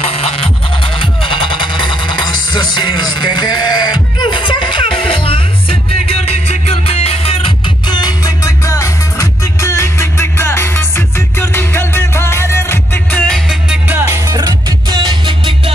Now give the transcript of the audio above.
Hastasıyız dede. Kız çok tatlı ya. Seni gördükçe kalbim tık tık tık tık da, tık tık tık tık da. Sizi gördüm kalbim.